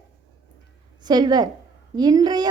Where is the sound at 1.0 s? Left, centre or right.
Centre.